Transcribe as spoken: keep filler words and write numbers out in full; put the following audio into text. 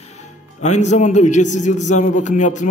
Aynı zamanda ücretsiz yıldızname bakımı yaptırmak